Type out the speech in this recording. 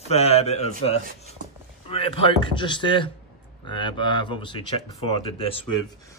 Fair bit of rear poke just here, but I've obviously checked before I did this with